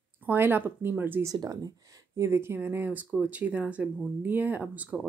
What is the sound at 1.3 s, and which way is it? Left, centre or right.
Speech, right.